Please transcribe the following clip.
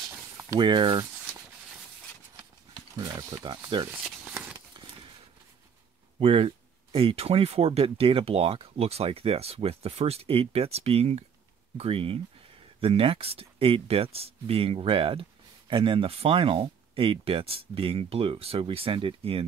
Where did I put that? There it is. Where a 24-bit data block looks like this, with the first 8 bits being green, the next 8 bits being red, and then the final 8 bits being blue. So we send it in